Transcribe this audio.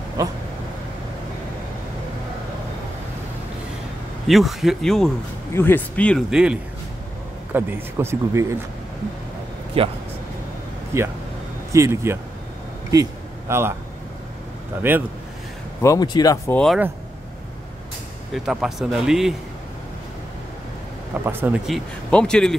Ó. E o respiro dele. Cadê? Se consigo ver ele. Aqui, ó. Aqui, ó. Aqui ele aqui, ó. Aqui. Olha lá. Tá vendo? Vamos tirar fora. Ele tá passando ali. Tá passando aqui. Vamos tirar ele.